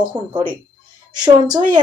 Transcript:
বহন করে। সঞ্জয়।